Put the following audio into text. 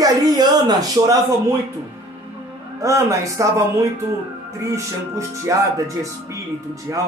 Ali Ana chorava muito. Ana estava muito triste, angustiada de espírito, de alma.